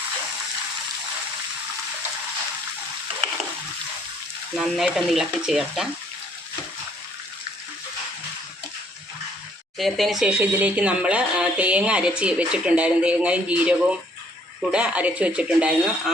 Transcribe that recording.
നന്നായിട്ടൊന്ന് ഇളക്കി ചേർക്കാം. ചേർത്തതിന് ശേഷം ഇതിലേക്ക് നമ്മൾ തേങ്ങ അരച്ച് വെച്ചിട്ടുണ്ടായിരുന്നു. തേങ്ങയും ജീരകവും കൂടെ അരച്ച് വെച്ചിട്ടുണ്ടായിരുന്നു.